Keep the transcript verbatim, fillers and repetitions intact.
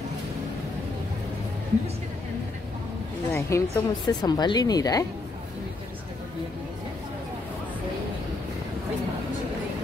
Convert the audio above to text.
रहीम तो मुझसे संभल ही नहीं रहा है।